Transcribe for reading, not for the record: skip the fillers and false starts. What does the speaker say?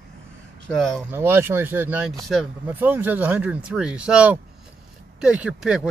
So my watch only says 97, but my phone says 103. So take your pick.